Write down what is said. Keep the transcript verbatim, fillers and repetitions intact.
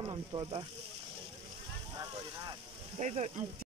Mnom to da. Daj da i ti.